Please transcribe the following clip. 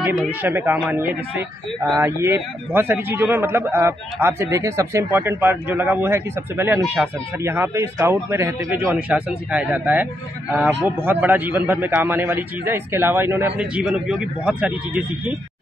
भविष्य में काम आनी है, जिससे ये बहुत सारी चीज़ों में मतलब आपसे देखें सबसे इम्पोर्टेंट पार्ट जो लगा वो है कि सबसे पहले अनुशासन। सर यहाँ पे स्काउट में रहते हुए जो अनुशासन सिखाया जाता है वो बहुत बड़ा जीवन भर में काम आने वाली चीज़ है। इसके अलावा इन्होंने अपने जीवन उपयोगी बहुत सारी चीज़ें सीखी।